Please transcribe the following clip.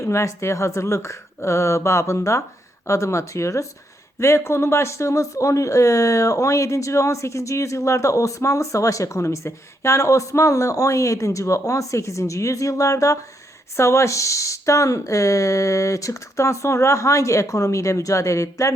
Üniversiteye hazırlık babında adım atıyoruz. Ve konu başlığımız 17. ve 18. yüzyıllarda Osmanlı savaş ekonomisi. Yani Osmanlı 17. ve 18. yüzyıllarda savaştan çıktıktan sonra hangi ekonomiyle mücadele ettiler?